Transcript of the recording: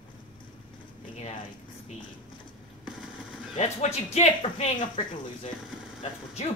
Then get out, you can speed. That's what you get for being a freaking loser. That's what you